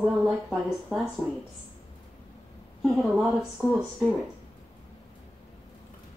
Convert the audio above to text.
Well liked by his classmates. He had a lot of school spirit.